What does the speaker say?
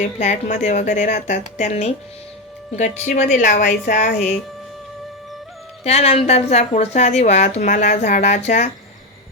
फ्लॅटमध्ये वगैरे राहतात त्यांनी गच्चीमध्ये लावायचा आहे. त्यानंतरचा पुढचा दिवा तुम्हाला झाडाच्या.